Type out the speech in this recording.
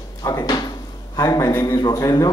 Okay. Hi, my name is Rogelio.